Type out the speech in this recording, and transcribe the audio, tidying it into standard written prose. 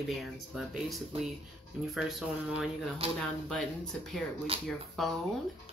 Bands, but basically when you first turn them on, you're gonna hold down the button to pair it with your phone.